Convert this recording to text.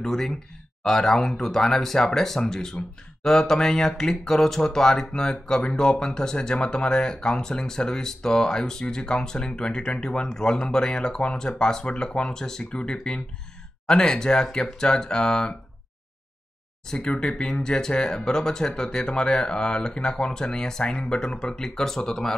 During round 2. તો આના વિશે આપણે સમજીશું. તો તમે અહીંયા ક્લિક કરો છો તો આ રીતનો એક વિન્ડો ઓપન થશે, જેમાં તમારે કાઉન્સેલિંગ સર્વિસ, તો Ayush UG counselling 2021, roll number અહીંયા લખવાનું છે, પાસવર્ડ લખવાનું છે, સિક્યુરિટી પિન અને જે આ captcha security pin જે છે, બરોબર છે, તો તે તમારે લખી નાખવાનું છે અને અહીંયા sign in button ઉપર ક્લિક કરશો તો તમે